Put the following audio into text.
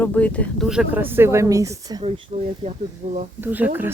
Робити. Дуже красиве місце. Пройшло, як я тут була. Дуже красиве.